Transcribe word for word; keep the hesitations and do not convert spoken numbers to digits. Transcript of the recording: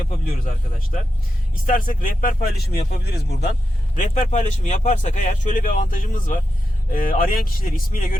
Yapabiliyoruz arkadaşlar. İstersek rehber paylaşımı yapabiliriz buradan. Rehber paylaşımı yaparsak eğer şöyle bir avantajımız var. Ee, arayan kişileri ismiyle göre.